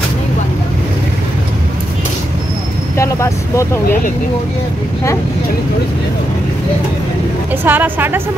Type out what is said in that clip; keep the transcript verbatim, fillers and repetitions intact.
चलो बस, बहुत हो गया है। ये सारा साडा।